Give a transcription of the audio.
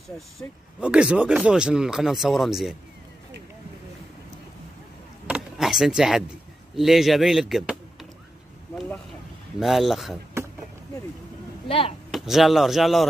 وجلسوا وجلسوا باش خلينا نصوروا مزيان. أحسن تحدي اللي جابه يلقم. ما الآخر. ما الآخر. لا. رجع الله رجع الله.